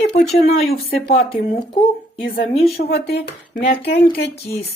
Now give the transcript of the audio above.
І починаю всипати муку і замішувати м'якеньке тісто.